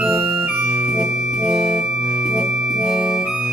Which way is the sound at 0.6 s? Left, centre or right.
Right.